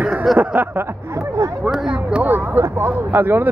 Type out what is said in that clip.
Where are you going? Quit following. I was going to the